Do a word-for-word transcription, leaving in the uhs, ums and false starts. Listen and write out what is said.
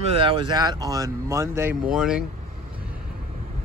That I was at on Monday morning.